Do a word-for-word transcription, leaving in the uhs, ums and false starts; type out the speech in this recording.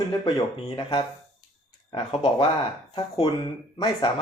ขึ้นด้วยประโยคนี้นะครับ เขาบอกว่าถ้าคุณไม่สามารถ